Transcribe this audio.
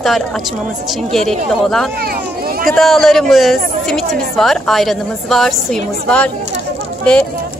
İftar açmamız için gerekli olan gıdalarımız, simitimiz var, ayranımız var, suyumuz var ve